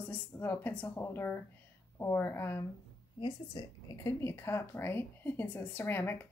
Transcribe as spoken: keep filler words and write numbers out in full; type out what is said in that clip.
This little pencil holder, or um, I guess it's a, it could be a cup, right? It's a ceramic.